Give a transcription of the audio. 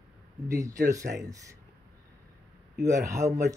Digital science. You are how much.